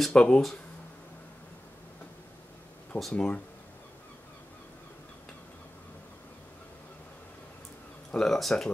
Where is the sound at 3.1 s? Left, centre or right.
Centre.